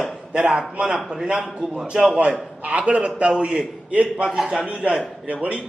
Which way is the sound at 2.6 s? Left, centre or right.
Right.